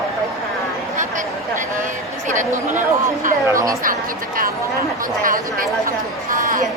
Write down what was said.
ถ้าเป็นอันนี้ฤาษีดัดตนวันละรอบค่ะเรามี3กิจกรรมค่ะตอนเช้าจะเป็นทำถุงผ้า